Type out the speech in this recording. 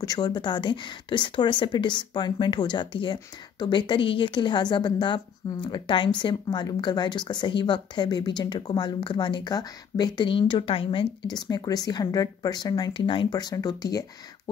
कुछ और बता दें, तो इससे थोड़ा सा फिर डिसअपॉइंटमेंट हो जाती है। तो बेहतर यही है कि लिहाजा बंदा टाइम से मालूम करवाए, जो उसका सही वक्त है बेबी जेंडर को मालूम करवाने का, बेहतरीन जो टाइम है जिसमें एक्यूरेसी 100% 99% होती है, वो।